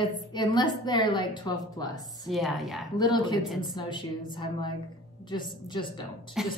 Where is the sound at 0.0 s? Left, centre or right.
Centre.